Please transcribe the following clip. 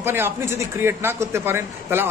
Company আপনি যদি create না করতে পারেন, তাহলে।